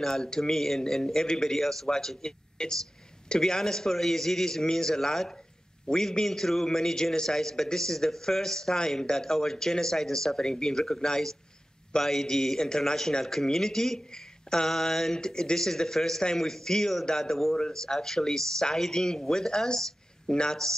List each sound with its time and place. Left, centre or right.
0.0 s a man's voice: centre